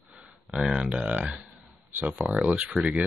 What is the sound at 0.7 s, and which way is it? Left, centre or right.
Speech, centre.